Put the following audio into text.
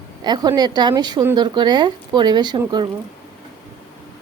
এখন এটা আমি সুন্দর করে পরিবেশন করব।